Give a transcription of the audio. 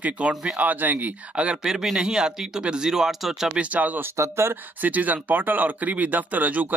Account में आ जाएंगी। अगर फिर भी नहीं आती तो फिर 0826 477 सिटीजन पोर्टल और करीबी दफ्तर रजू।